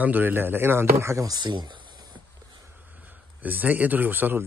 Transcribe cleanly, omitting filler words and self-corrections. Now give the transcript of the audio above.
الحمد لله لقينا عندهم حاجة من الصين. إزاي قدروا يوصلوا؟